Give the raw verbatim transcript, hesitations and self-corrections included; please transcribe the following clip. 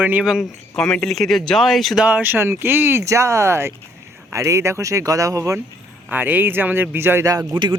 নিয়ে এবং কমেন্টে লিখে দিও জয় সুদর্শন কি জয়। আর এই দেখো সেই গদা ভবন, আর এই যে আমাদের বিজয় দা গুটি গুটি।